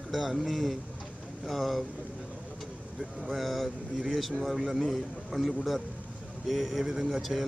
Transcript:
ఇక్కడ అన్ని ఇరిగేషన్ వాళ్ళు అన్ని పనులు కూడా ఏ విధంగా చేయాలి.